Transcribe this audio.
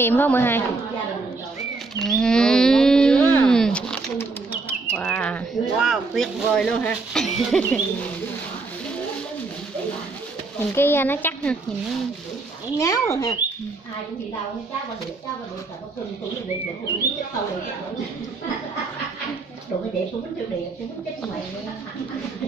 Nghiệm phải không hai? Wow. Wow, tuyệt vời luôn hả? Nhìn cái nó chắc ha, nhìn nó ngáo luôn ha. Ai cũng bị đau, cháu qua đẹp, cháu qua đẹp, có cưng cũng đẹp, đẹp, cũng chết sâu đẹp. Đồ cái đẹp cũng theo đẹp, cũng chết mày.